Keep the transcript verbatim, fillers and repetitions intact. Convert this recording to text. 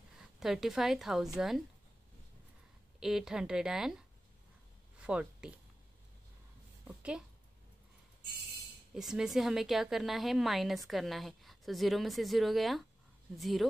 thirty five thousand eight hundred and forty. Okay, इसमें से हमें क्या करना है, माइनस करना है। सो zero में से ज़ीरो गया, ज़ीरो।